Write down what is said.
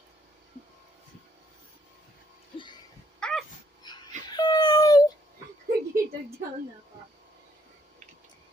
Hi. You took down that far.